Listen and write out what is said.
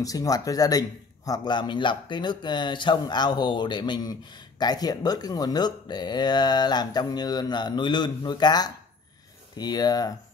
Sinh hoạt cho gia đình, hoặc là mình lọc cái nước sông ao hồ để mình cải thiện bớt cái nguồn nước để làm trong như là nuôi lươn, nuôi cá. Thì.